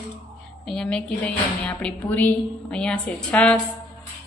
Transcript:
અહીંયા મેકી દઈએ અને આપણી પૂરી, અહીંયા છે છાશ.